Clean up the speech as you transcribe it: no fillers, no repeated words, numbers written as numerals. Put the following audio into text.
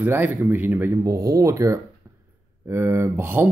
Overdrijf ik hem misschien een beetje, een behoorlijke behandeling.